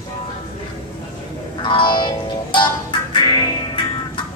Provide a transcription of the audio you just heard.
(no speech)